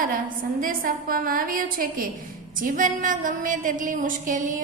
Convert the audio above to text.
સંદેશ આપવામાં આવ્યો છે કે જીવનમાં ગમે તેટલી મુશ્કેલીઓ.